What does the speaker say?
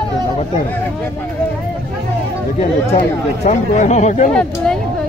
Del aguatero. ¿De quién? ¿De Champ? ¿De Champ? ¿Cómo se llama aquel?